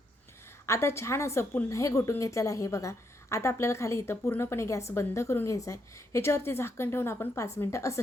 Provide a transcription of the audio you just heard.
आता छान असं पुन्हा हे घोटून घेतलेलं आहे बघा. आता आपल्याला खाली इथं पूर्णपणे गॅस बंद करून घ्यायचा आहे. ह्याच्यावरती झाकण ठेवून आपण 5 मिनटं असं.